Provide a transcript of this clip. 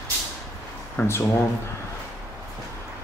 And so on.